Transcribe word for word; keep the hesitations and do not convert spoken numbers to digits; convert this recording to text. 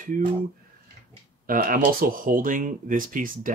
Two. Uh, I'm also holding this piece down.